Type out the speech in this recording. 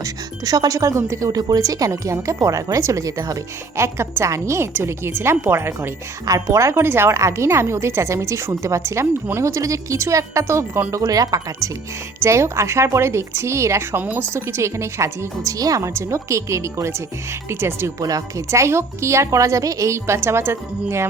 তো সকাল সকাল ঘুম থেকে উঠে পড়েছি, কেন কি আমাকে পড়ার ঘরে চলে যেতে হবে। এক কাপ চা নিয়ে চলে গিয়েছিলাম পড়ার ঘরে। আর পড়ার ঘরে যাওয়ার আগেই না আমি ওদের চেঁচামেচি শুনতে পাচ্ছিলাম, মনে হচ্ছিলো যে কিছু একটা তো গন্ডগোল এরা পাকাচ্ছেই। যাই হোক, আসার পরে দেখছি এরা সমস্ত কিছু এখানে সাজিয়ে গুছিয়ে আমার জন্য কেক রেডি করেছে টিচার্স ডে উপলক্ষে। যাই হোক, কী আর করা যাবে, এই বাচ্চা বাচ্চা।